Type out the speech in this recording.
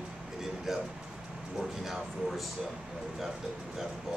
It ended up working out for us. We got the ball.